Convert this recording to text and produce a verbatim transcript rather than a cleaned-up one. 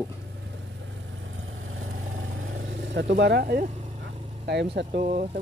Satu bara ya. K M satu.